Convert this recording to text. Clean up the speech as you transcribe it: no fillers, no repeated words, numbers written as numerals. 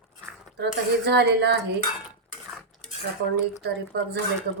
तर आता हे झालेलं आहे. तर आपण एक तारी पाक झालाय का?